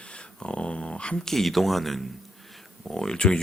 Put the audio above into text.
함께 이동하는 뭐 일종의.